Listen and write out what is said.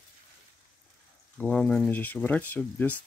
Главное мне здесь убрать все без